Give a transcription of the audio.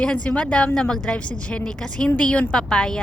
Si Madam na mag-drive si Jenny kasi hindi yun papaya.